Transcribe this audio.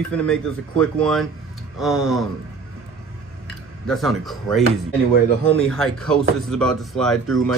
Finna make this a quick one. That sounded crazy. Anyway, the homie Hykosis is about to slide through. My